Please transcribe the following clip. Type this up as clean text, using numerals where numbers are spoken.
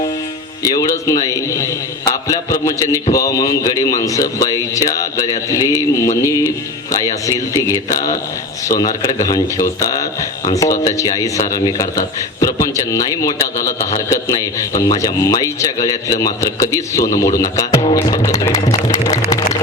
एवढंच नाही, आपल्या प्रपंच नीट व्हावं म्हणून गडी माणसं बाईच्या गळ्यातली मनी काय असेल ती घेतात, सोनारकडे गहाण ठेवतात आणि स्वतःची आई सारामी करतात. प्रपंच नाही मोठा झाला तर हरकत नाही, पण माझ्या माईच्या गळ्यातलं मात्र कधीच सोनं मोडू नका. हे फक्त तुम्ही.